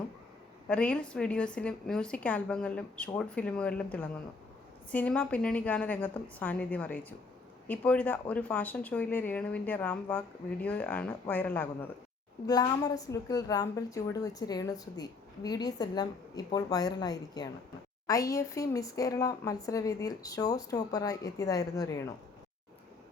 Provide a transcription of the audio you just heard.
Reels വീഡിയോസിലും music ആൽബങ്ങളിലും short ഫിലിമുകളിലും തിളങ്ങുന്നു. Cinema പിന്നണി ഗാന രംഗത്തും സാന്നിധ്യമറിയിച്ചു. ഇപ്പോഴിതാ ഒരു ഫാഷൻ ഷോയിലെ രേണുവിന്റെ റാമ്പ് വാക്ക് വീഡിയോയാണ് വൈറലാകുന്നത്. ഗ്ലാമറസ് ലുക്കിൽ റാമ്പിൽ ചുവടുവെച്ച് രേണു സുധി വീഡിയോസെല്ലാം ഇപ്പോൾ വൈറലായിരിക്കുകയാണ്. IFE miss Kerala മത്സരവേദിയിൽ show സ്റ്റോപ്പറായി എത്തിയതായിരുന്നു രേണു.